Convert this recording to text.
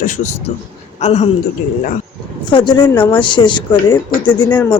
সুস্থ, আলহামদুলিল্লাহ। ফজরের নামাজ শেষ করে প্রতিদিনের মতো।